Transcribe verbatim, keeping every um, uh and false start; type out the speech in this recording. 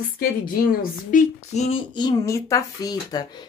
Queridinhos, biquíni imita fita.